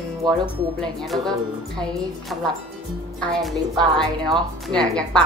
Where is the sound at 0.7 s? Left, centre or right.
Centre.